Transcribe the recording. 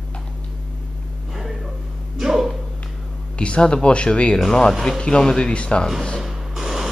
Giù! Chissà poi ci vero, no? A 3 km di distanza.